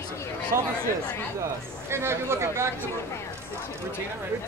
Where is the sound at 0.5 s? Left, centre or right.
Right.